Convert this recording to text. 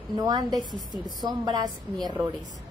No han de existir sombras ni errores.